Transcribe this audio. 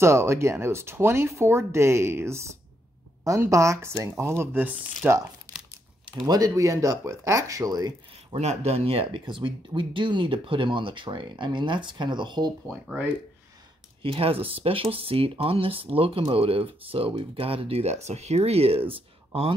So again, it was 24 days unboxing all of this stuff. And what did we end up with? Actually, we're not done yet because we do need to put him on the train. I mean, that's kind of the whole point, right? He has a special seat on this locomotive, so we've got to do that. So here he is on